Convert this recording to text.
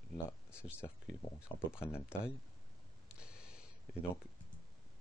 Là, c'est le circuit. Bon, ils sont à peu près de même taille. Et donc,